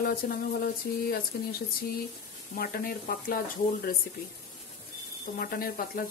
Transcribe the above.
ভালো আছেন, আমি ভালো আছি। আজকে নিয়ে এসেছি মাটনের পাতলা ঝোল রেসিপি। তো মাটনের পাতলা